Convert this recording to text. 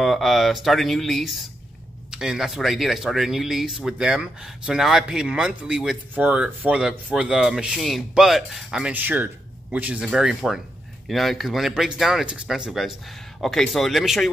Start a new lease. And that's what I did. I started a new lease with them. So now I pay monthly for the machine, but I'm insured, which is very important. You know, because when it breaks down, it's expensive, guys. Okay, so let me show you.